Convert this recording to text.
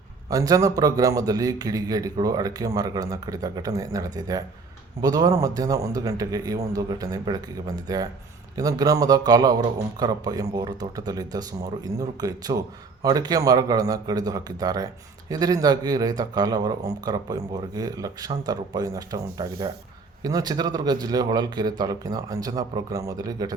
ಅಂಜನಾಪುರ ಗ್ರಾಮದಲ್ಲಿ ಕಿಡಿಗೇಡಿಗಳು ಅಡಕೆ ಮರಗಳನ್ನು ಕಡಿದ ಘಟನೆ ನಡೆದಿದೆ. ಬುಧವಾರ ಮಧ್ಯಾಹ್ನ 1 ಗಂಟೆಗೆ ಈ ಒಂದು ಘಟನೆ ಬೆಳಕಿಗೆ ಬಂದಿದೆ. ಇನ್ನು ಗ್ರಾಮದ ಕಾಲ ಅವರ ಓಂಕಾರಪ್ಪ ಎಂಬುವರ ತೋಟದಲ್ಲಿದ್ದ ಸುಮಾರು 200ಕ್ಕೂ ಹೆಚ್ಚು ಅಡಿಕೆ ಮರಗಳನ್ನು ಕಡಿದು ಹಾಕಿದ್ದಾರೆ. ಇದರಿಂದಾಗಿ ರೈತ ಕಾಲ ಅವರ ಓಂಕಾರಪ್ಪ ಎಂಬುವರಿಗೆ ಲಕ್ಷಾಂತರ ರೂಪಾಯಿ ನಷ್ಟ ಉಂಟಾಗಿದೆ. ಇನ್ನು ಚಿತ್ರದುರ್ಗ ಜಿಲ್ಲೆ ಹೊಳಲ್ಕೆರೆ ತಾಲೂಕಿನ ಅಂಜನಾಪುರ ಗ್ರಾಮದಲ್ಲಿ ಘಟನೆ.